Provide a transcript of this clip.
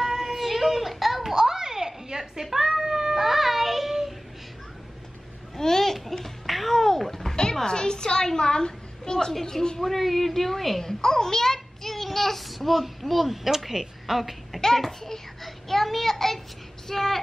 Zoom L. Yep, say bye. Bye. Ow! Oopsie, sorry, Mom. What are you doing? Oh, me doing this. Well, okay. Okay. That's yummy. It's.